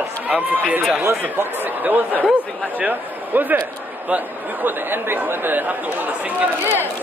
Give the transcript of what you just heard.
Amphitheater. There was a boxing, there was a wrestling match here. Was there? But we caught the end bit where they have all the singing. And